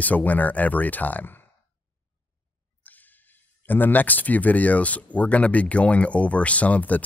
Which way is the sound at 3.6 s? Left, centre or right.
Left.